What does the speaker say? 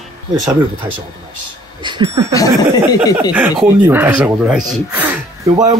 で、喋ると大したことないし。本人は大したことないし。で、お前。